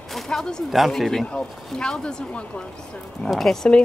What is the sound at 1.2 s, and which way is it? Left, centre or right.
Speech, centre.